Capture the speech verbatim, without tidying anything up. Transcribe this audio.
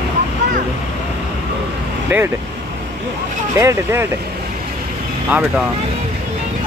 डेढ़ डेढ़ डेढ़। हाँ बेटा।